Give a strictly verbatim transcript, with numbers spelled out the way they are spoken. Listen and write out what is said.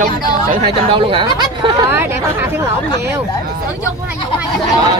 Xử hai trăm đô luôn hả? Trời, đẹp hơn Hà Thiên Lộn nhiều. Xử chung hai vụ hai trăm đô.